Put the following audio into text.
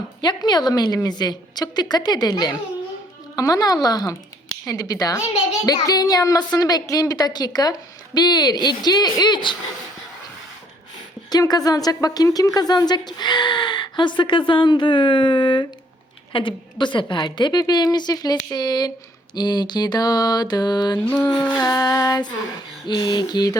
Yakmayalım elimizi. Çok dikkat edelim. Aman Allah'ım. Hadi bir daha. Bekleyin, yanmasını bekleyin bir dakika. 1, 2, 3. Kim kazanacak bakayım, kim kazanacak? Hafsa kazandı. Hadi bu sefer de bebeğimiz üflesin. İyi ki doğdun Muaz. İyi ki.